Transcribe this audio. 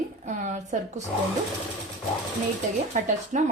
ಸರ್ಕಿಸ್ಕೊಂಡು ನೀಟಾಗಿ ಅಟ್ಯಾಚ್ನ.